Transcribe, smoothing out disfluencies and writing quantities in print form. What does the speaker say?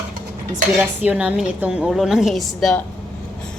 Inspirasyon namin itong ulo ng isda.